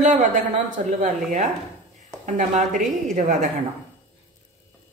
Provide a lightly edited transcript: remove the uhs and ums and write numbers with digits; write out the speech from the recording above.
வதகணும்னு சொல்லுவா இல்லையா, அந்த மாதிரி இது வதகணும்.